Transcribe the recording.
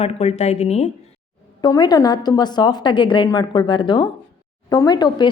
ಮಾಡ್ಕೊಳ್ತಾ ಇದ್ದೀನಿ. ಟೊಮೆಟೊನ ತುಂಬ ಸಾಫ್ಟಾಗಿ ಗ್ರೈಂಡ್ ಮಾಡ್ಕೊಳ್ಬಾರ್ದು. Tomato paste.